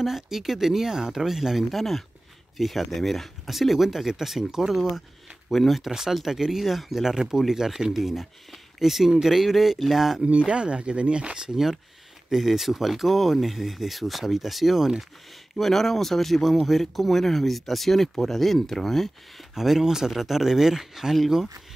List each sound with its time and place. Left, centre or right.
0.0 s speech: centre
1.7 s speech: centre
5.9 s speech: centre
10.2 s speech: right
11.5 s speech: centre
15.5 s speech: centre
19.5 s speech: centre